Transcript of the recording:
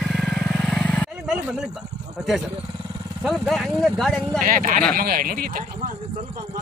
ಸ್ವಲ್ಪ ಹಂಗ ಗಾಡಿ ಹಂಗ. ನುಡಿಯುತ್ತೆ.